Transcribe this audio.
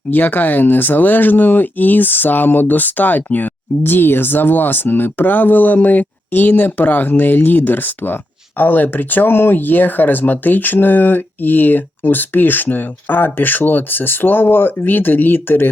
Яка є незалежною і самодостатньою, діє за власними правилами і не прагне лідерства. Але при цьому є харизматичною і успішною. А пішло це слово від літери.